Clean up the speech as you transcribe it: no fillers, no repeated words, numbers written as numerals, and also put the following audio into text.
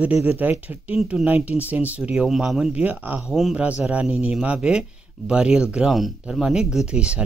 गोदो गोदाय 13 to 19 सेन्सुरियाव मामोन बियो? आहम राजा रानिनि मा बे बारियेल ग्राउन्ड, थारमाने गोथैसालि।